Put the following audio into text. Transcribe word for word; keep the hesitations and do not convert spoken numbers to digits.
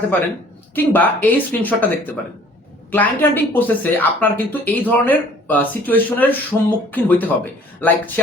পারেন কিংবা এই স্ক্রিনশটটা দেখতে পারেন। ক্লায়েন্ট হান্টিং প্রসেসে আপনার কিন্তু এই ধরনের সিচুয়েশনের সম্মুখীন হইতে হবে, লাইক সে।